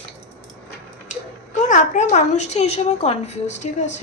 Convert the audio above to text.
কারণ আপনার মানুষটি এই সময় কনফিউজ, ঠিক আছে?